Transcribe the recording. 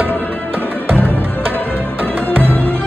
(no speech)